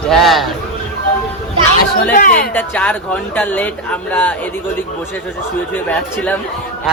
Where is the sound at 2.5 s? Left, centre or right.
Centre.